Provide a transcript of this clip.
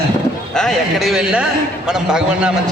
ఎక్కడికి వెళ్ళినా మనం భగవన్నామం.